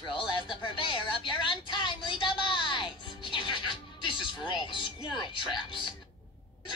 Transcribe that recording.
Role as the purveyor of your untimely demise. This is for all the squirrel traps.